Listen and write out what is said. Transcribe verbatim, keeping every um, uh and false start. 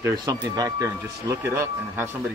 There's something back there, and just look it up and have somebody.